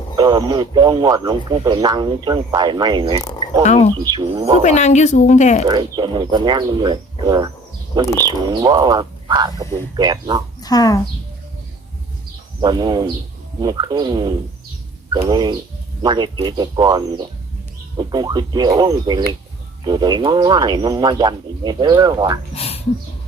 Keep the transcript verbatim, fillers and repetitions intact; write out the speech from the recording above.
เออมือเจ้างวดหลวงปู่ไปนั่งอยู่เทิงปลายไม้ไหมโอ้ เอ้า มันสิสูงบ่ คือไปนั่งอยู่สูงแท้ ก็เลยเขียนให้คะแนนมันเลยเออมันสิสูงบ่ว่าพระก็เป็นแปดเนาะ ค่ะ วันนี้เมื่อคืนนี้ก็เลยมาได้เตะแต่ก่อนนี่แหละหลวงปู่คิดเยอะโอ้ยไปเลยตัวใดน้อยมันมาย้ำอีกแน่เด้อว่ะ